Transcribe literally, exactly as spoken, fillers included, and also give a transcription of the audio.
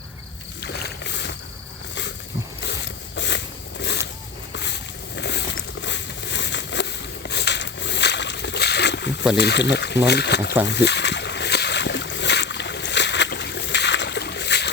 ปลานิลขึ้นมานอนข้างฝั่งสิ